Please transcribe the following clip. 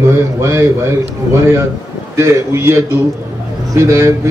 Wa ya dẹ uyi Ẹdo, vbene